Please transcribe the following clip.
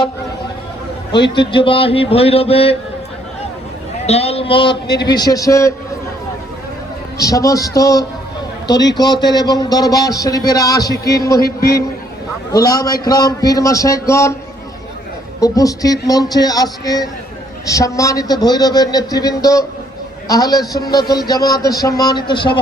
ঐতিহ্যবাহী ভৈরবে দল মত নির্বিশেষে সমস্ত তরিকতের এবং দরবার শরীফের আশিকিন মুহিব্বিন উলামা ইকরাম পীর মাশায়েখগণ উপস্থিত মঞ্চে আজকে সম্মানিত ভৈরবের নেতৃবৃন্দ, আহলে সুন্নাতুল জামাতের সম্মানিত সভা।